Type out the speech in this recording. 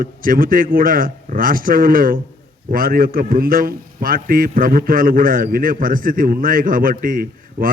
చెబితే కూడా రాష్ట్రంలో వారి యొక్క బృందం, పార్టీ, ప్రభుత్వాలు కూడా వినే పరిస్థితి ఉన్నాయి కాబట్టి.